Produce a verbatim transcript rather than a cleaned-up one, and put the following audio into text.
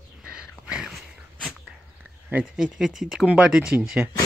Uite, uite, uite, uite cum bate cincea.